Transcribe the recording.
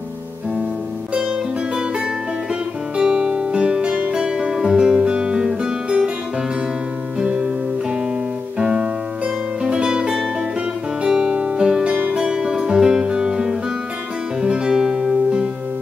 (no speech)